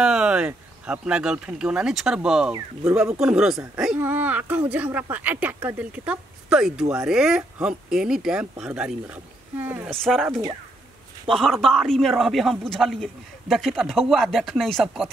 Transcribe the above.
अपना गर्लफ्रेंड के ओना नहीं छोड़बौ। बुढ़बा पर कोन भरोसा? हां कहूं जे हमरा पर अटैक कर देलकै तब? तै दुआरे हम एनी टाइम पहरदारी में रहबो। सारा धुआ पहरदारी में रहबे हम बुझलिए। देखी त ढौआ देखने ई सब कथी।